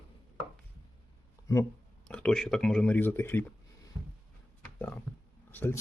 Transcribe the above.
Ну, хто ще так може нарізати хліб? Так. Сальце.